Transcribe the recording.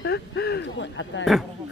조금 아까.